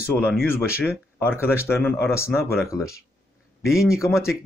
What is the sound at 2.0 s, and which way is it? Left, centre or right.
Speech, left.